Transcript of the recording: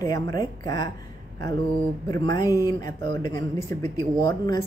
Mereka, lalu bermain atau dengan disability awareness.